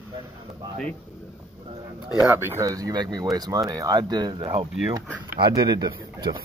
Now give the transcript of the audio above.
See? Yeah, because you make me waste money. I did it to help you. I did it to